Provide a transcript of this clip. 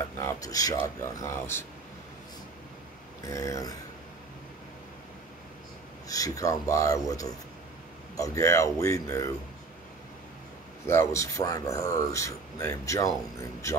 Out to Shotgun House, and she come by with a gal we knew that was a friend of hers named Joan, and